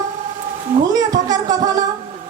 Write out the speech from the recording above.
ঘুমিয়ে থাকার কথা না।